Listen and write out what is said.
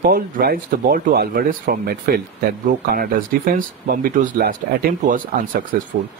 Paul drives the ball to Alvarez from midfield that broke Canada's defense. Bombito's last attempt was unsuccessful.